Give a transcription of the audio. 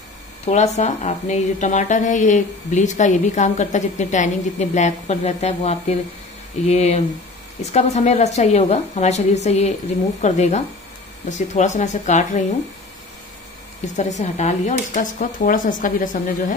थोड़ा सा आपने ये जो टमाटर है ये ब्लीच का ये भी काम करता है, जितने टैनिंग जितने ब्लैक पर रहता है वो आपके ये, इसका बस हमें रस चाहिए होगा, हमारे शरीर से ये रिमूव कर देगा। बस ये थोड़ा सा मैं इसे काट रही हूँ, इस तरह से हटा लिया और इसको थोड़ा सा इसका भी रस हमने जो है।